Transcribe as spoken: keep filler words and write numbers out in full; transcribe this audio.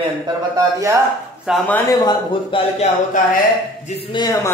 अंतर बता दिया। सामान्य भूतकाल क्या होता है, जिसमें हम।